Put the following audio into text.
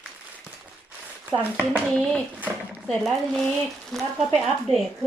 สั่งชิ้นนี้ เสร็จแล้วทีนี้แล้วก็ไปอัปเดตคือ